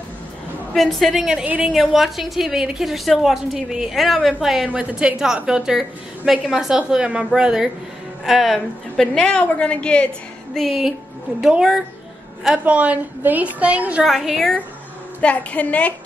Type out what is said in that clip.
Been sitting and eating and watching TV. The kids are still watching TV. And I've been playing with the TikTok filter, making myself look at my brother. But now we're gonna get the door up on these things right here that connect.